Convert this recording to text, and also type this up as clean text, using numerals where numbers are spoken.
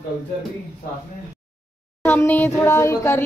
Culture भी साथ में। हमने ये थोड़ा ये कर।